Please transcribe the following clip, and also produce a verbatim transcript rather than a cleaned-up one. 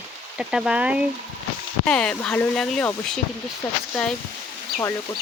Tata, bye. হ্যাঁ, ভালো লাগলে অবশ্যই কিন্তু সাবস্ক্রাইব, ফলো করতে।